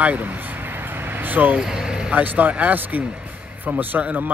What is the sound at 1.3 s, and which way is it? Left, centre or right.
Speech, right.